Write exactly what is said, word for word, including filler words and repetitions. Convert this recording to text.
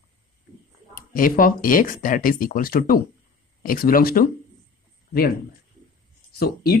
F of x that is equals to two, x belongs to real number. So it